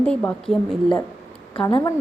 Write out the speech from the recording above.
பாக்கியம் இல்லை. கணவன்.